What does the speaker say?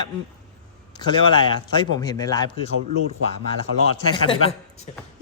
เขาเรียกว่าอะไรอ่ะที่ผมเห็นในไลฟ์คือเขาลูดขวามาแล้วเขารอดใช่คันนี้ปะ?